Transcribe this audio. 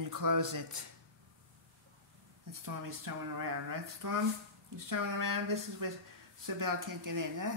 You close it. And Stormy's showing around, right, Storm? You showing around? This is where Sibelle can't get in, huh?